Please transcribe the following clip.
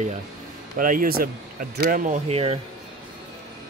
But I use a Dremel here.